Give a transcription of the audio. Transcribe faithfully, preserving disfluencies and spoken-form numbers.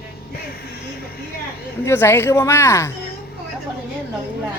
มันอยู่ใสคือบ่มา บ่ได้ยินดอกอีหลา